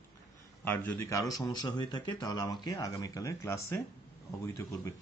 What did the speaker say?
আর যদি কারো সমস্যা হয়ে থাকে তাহলে আমাকে আগামীকালের ক্লাসে অবহিত করবে।